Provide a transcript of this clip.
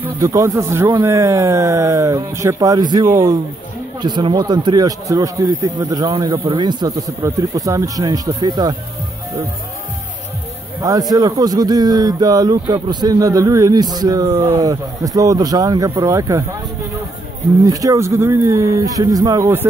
Do konca sezone še par izzivov, če se ne motim, tri ali celo štiri tekme državnega prvenstva, to se pravi tri posamične in štafeta. Ali se lahko zgodi, da Luka Prosen nadaljuje niz naslovov državnega prvaka? Nihče v zgodovini še ni zmagal vseh.